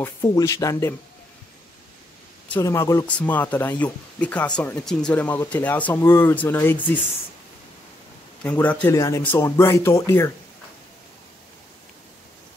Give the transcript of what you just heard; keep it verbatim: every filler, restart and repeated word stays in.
Foolish than them. So them are gonna look smarter than you because certain things where them are gonna tell you, some words when they exist. Them gonna tell you and them sound bright out there.